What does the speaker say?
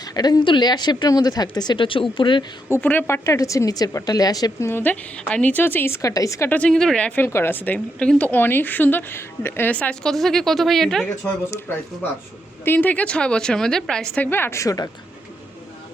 এটা কিন্তু লেয়ার শেপটার মধ্যে থাকতেছে। এটা হচ্ছে উপরের উপরের পার্টটা, এটা হচ্ছে নিচের পার্টটা লেয়ার শেপের মধ্যে। আর নিচে হচ্ছে স্কার্টটা, স্কার্টটা হচ্ছে কিন্তু র্যাফেল করা আছে। দেখেন, এটা কিন্তু অনেক সুন্দর। সাইজ কত থেকে কত ভাই এটা? 3 থেকে 6 বছর, প্রাইস পড়বে 800। 3 থেকে 6 বছরের মধ্যে প্রাইস থাকবে 800 টাকা।